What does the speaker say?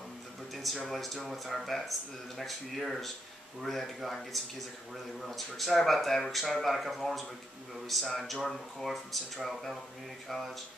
What the NCAA is doing with our bats the next few years, we really have to go out and get some kids that can really run. So we're excited about that. We're excited about a couple of arms we signed. Jordan McCoy from Central Alabama Community College.